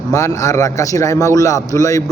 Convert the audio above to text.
মান আর রাকাশি রাহিমাহুল্লাহ আবদুল্লাহ ইবনু।